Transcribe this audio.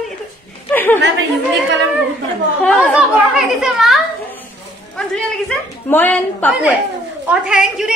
Unique colour বহুত ভাল। বৰষাই দিছে মা, ইমান ধুনীয়া লাগিছে। মই এণ্ড পাপুৱে। O, thank U.